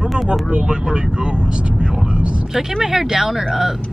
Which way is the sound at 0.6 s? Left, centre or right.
Right.